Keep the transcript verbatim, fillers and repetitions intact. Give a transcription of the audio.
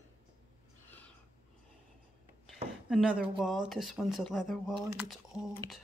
Another wallet. This one's a leather wallet. It's old.